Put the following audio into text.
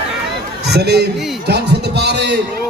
Selim chance হতে পারে।